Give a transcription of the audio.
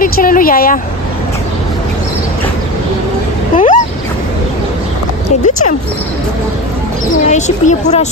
Cele lui Iaia. Ne ducem? Ia ieșit cu iepurașul.